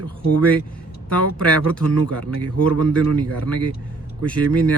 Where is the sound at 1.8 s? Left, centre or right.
Right.